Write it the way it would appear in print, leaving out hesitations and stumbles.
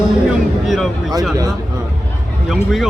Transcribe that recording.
송영국이라고 있지 않나? 영국이가.